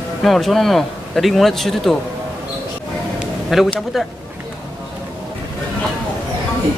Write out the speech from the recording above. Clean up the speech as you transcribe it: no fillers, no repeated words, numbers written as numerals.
No, di sono no. Tadi ngeliat di situ tuh. Udah gue cabut ya.